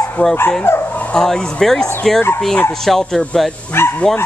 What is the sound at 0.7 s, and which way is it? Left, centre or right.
Speech, left.